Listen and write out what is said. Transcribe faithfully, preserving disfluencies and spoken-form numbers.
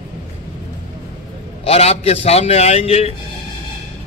और आपके सामने आएंगे।